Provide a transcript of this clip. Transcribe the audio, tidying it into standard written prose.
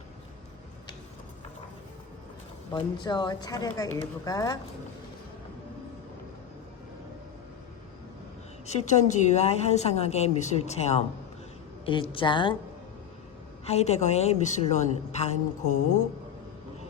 먼저 차례가 일부가 실존주의와 현상학의 미술체험 1장 하이데거의 미술론 반 고흐.